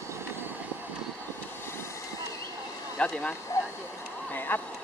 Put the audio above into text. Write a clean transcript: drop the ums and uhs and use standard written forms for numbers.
了解吗？了解。哎啊。